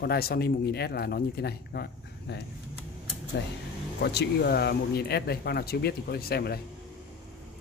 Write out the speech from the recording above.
Con đai Sony 1000S là nó như thế này các bạn. Đây. Đây, có chữ 1000S đây, bác nào chưa biết thì có thể xem ở đây.